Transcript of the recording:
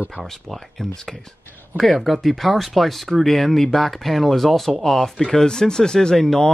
Power supply in this case. Okay, I've got the power supply screwed in. The back panel is also off because since this is a